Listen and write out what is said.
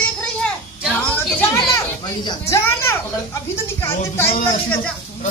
देख रही है, जाना जाना, अभी तो निकालते टाइम लगेगा, जा।